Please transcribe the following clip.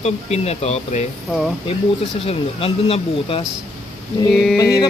Itong pin na to, pre, Oo. may butas na siya. Nandun na butas. Eh, mahirap.